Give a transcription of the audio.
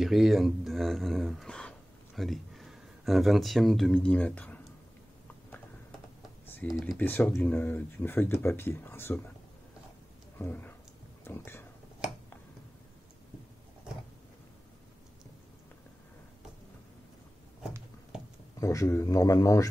Dirais un vingtième de millimètre. C'est l'épaisseur d'une feuille de papier, en somme. Voilà. Donc, alors normalement, je